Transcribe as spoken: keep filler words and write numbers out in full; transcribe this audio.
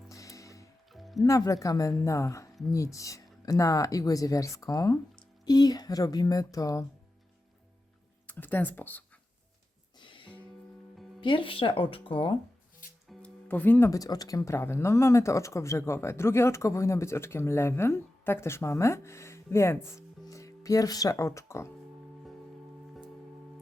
Nawlekamy na nić, na igłę dziewiarską i robimy to w ten sposób. Pierwsze oczko powinno być oczkiem prawym. No mamy to oczko brzegowe. Drugie oczko powinno być oczkiem lewym. Tak też mamy. Więc pierwsze oczko.